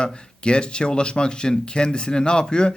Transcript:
Gerçeğe ulaşmak için kendisini ne yapıyor?